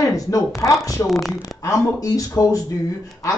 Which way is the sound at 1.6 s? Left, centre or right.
Left.